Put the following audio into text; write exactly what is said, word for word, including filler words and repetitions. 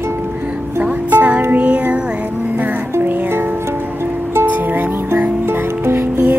Thoughts are real and not real to anyone but you.